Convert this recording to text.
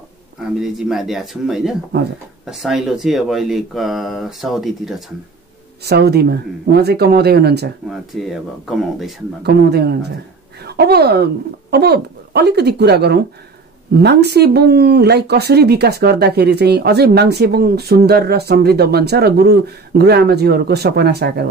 हामीले जिम्मा दिएका छौँ होइन। हजुर। साइलो चाहिँ अब अहिले साउदीतिर छन्। साउदीमा उहाँ चाहिँ कमाउँदै हुनुहुन्छ। उहाँ चाहिँ अब कमाउँदैछन्। कमाउँदै हुनुहुन्छ। अब अलिकति कुरा गरौँ, माङ्सेबुङलाई कसरी विकास गर्दाखेरि चाहिँ अझै माङ्सेबुङ सुन्दर र समृद्ध बन्छ र गुरुआमाज्यूहरूको सपना साकार।